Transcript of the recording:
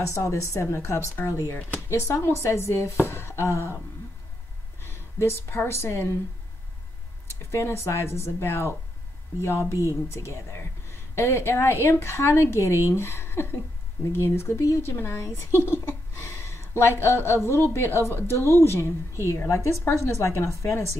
I saw this Seven of Cups earlier. It's almost as if this person fantasizes about y'all being together. And I am kind of getting, again, this could be you, Geminis, like a little bit of delusion here. Like this person is like in a fantasy.